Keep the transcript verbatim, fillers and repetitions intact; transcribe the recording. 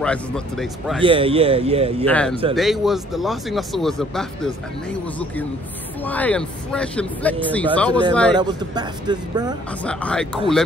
Price is not today's price. Yeah, yeah, yeah, yeah. And they was, the last thing I saw was the BAFTAs, and they was looking fly and fresh and flexy. Yeah, so I was like, no, that was the BAFTAs, bro. I was like, all right, cool. Let